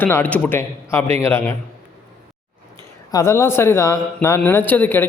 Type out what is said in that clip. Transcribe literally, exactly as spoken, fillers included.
நான் அடிச்சு போட்டேன் அப்படிங்கிறாங்க. அதெல்லாம் சரிதான், நான் நினச்சது கிடை.